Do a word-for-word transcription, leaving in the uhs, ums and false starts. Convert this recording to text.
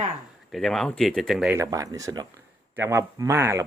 ก็ยังว่าเอ้าเจจะจังใดละบาทนี่สนอกจังว่ามาละ